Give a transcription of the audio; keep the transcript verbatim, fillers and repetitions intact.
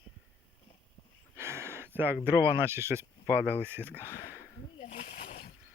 Так, дрова наші щось падали, Світка.